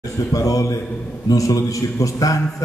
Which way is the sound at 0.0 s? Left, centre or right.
Left.